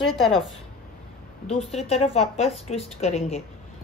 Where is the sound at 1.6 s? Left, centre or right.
Centre.